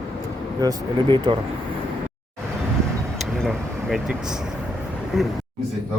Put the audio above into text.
Yes, elevator. Ano, may ticks. Music.